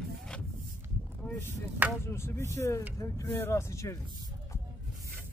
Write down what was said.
باز اوسبی چه توی راستی چردی.